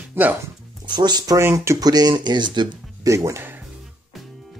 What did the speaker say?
Now, first spring to put in is the big one.